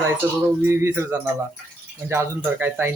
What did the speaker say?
जायचं तो विसर्जनाला. म्हणजे अजून तर काय ताई.